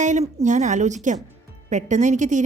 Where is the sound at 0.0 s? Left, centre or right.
Right.